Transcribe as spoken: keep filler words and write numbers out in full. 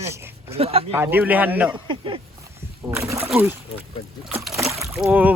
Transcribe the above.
Tadi boleh anak. Oh. Oh.